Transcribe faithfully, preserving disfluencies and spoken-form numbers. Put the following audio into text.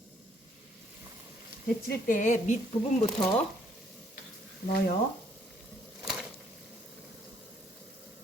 데칠 때 밑 부분부터 넣어요.